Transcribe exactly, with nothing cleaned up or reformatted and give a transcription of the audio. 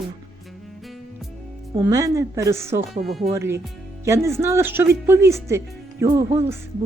У мене пересохло в горлі. Я не знала, що відповісти. Його голос був.